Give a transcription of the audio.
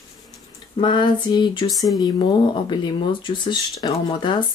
ما از این juice لیمو، آب لیمو juice ش آماده است.